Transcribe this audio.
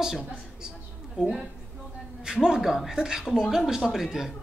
في l'organe، حتى تلحق l'organe باش t'apprêter.